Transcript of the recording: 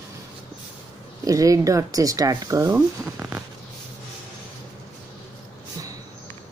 Red dot से start करो।